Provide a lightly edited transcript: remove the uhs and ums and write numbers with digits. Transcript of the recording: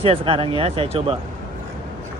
Sekarang ya, saya coba.